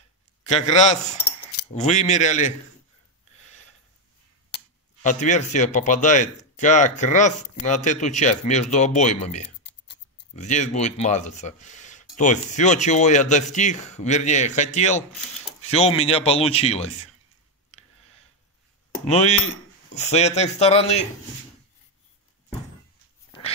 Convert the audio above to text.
Как раз вымеряли. Отверстие попадает как раз на вот эту часть между обоймами. Здесь будет мазаться. То есть все, чего я достиг, вернее хотел, все у меня получилось. Ну и с этой стороны.